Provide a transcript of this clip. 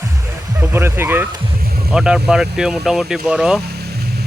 উপরে থেকে। ওয়াটার পার্কটিও মোটামুটি বড়।